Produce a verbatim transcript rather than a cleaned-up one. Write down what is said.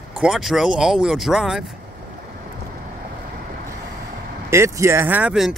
Quattro all-wheel drive. If you haven't